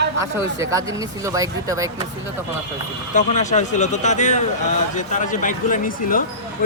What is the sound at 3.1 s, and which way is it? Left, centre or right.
Speech, left.